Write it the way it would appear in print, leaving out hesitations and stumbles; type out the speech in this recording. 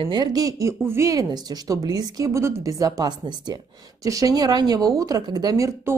Энергией и уверенностью, что близкие будут в безопасности. В тишине раннего утра, когда мир